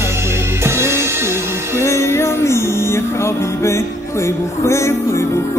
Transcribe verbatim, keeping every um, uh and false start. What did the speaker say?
会不会会不会让你也好疲惫？会不会会不会？